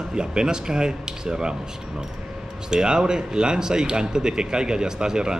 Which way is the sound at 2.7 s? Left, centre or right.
Right.